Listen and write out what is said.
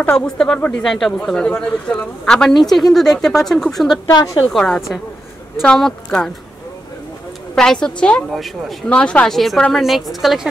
বুঝতে পারবো, ডিজাইনটা বুঝতে পারবো। আবার নিচে কিন্তু দেখতে পাচ্ছেন খুব সুন্দর টার্সেল করা আছে, চমৎকার। প্রাইস হচ্ছে 980। এরপর আমরা নেক্সট কালেকশন।